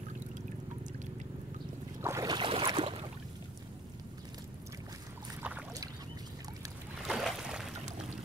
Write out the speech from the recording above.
(no speech)